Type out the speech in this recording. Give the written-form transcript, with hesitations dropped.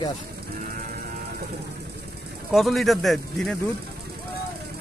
কত লিটার দেয় দিনে দুধ?